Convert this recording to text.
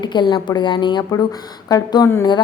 బయటికి వెళ్ళినప్పుడు కానీ అప్పుడు కడుపుతూ ఉన్నాను కదా.